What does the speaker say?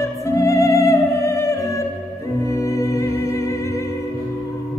(no speech)